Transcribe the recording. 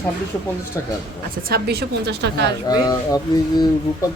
2650 টাকা আসবে। আচ্ছা, 2650 টাকা আসবে। আপনি রূপা।